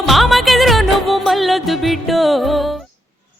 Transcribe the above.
మామకెదురు నువ్వు మల్లొద్దు బిడ్డో.